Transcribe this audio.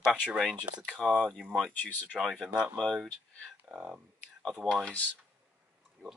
Battery range of the car, you might choose to drive in that mode. Otherwise, you've got